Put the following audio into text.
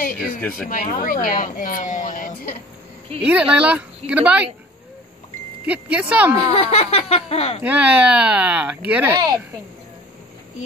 She just gives an She might freak out and not want it. Eat it, Layla. Get a bite. Get some. Yeah, get it. Red finger.